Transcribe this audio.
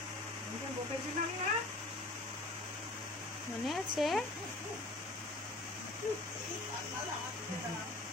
বকেছিলাম না? মনে আছে?